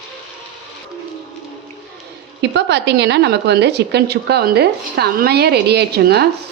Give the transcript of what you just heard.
இப்போ பார்த்தீங்கன்னா நமக்கு வந்து சிக்கன் சுக்கா வந்து செம்மையாக ரெடி ஆயிடுச்சுங்க.